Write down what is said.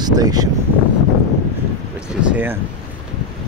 Station, which is here.